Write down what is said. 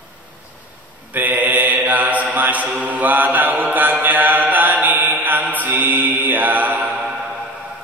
Beraz maxua daukak jadanik antzia.